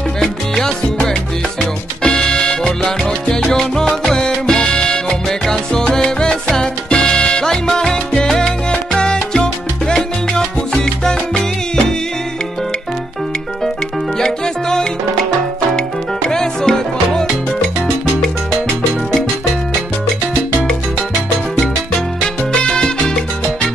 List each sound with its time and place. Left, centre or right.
0.2 s music: centre
2.0 s music: centre
5.5 s salsa music: centre
7.6 s music: centre
8.3 s salsa music: centre
14.2 s music: centre
16.3 s music: centre
22.5 s salsa music: centre